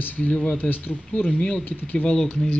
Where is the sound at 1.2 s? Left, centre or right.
Left.